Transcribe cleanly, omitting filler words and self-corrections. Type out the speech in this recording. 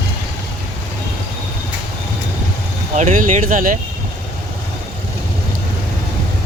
Already late झालं आहे.